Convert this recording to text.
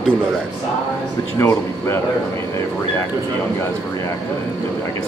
Do know that. But you know it'll be better. I mean, they've reacted, the young guys have reacted, and I guess.